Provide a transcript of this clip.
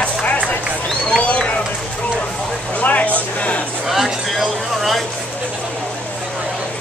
Pass it. Relax. Relax, Dale. You're all right.